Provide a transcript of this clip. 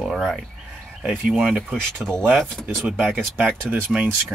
All right. If you wanted to push to the left, this would back us back to this main screen.